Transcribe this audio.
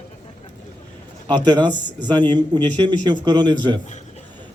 A teraz, zanim uniesiemy się w korony drzew,